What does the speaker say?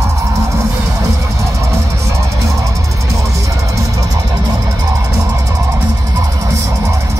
(no speech)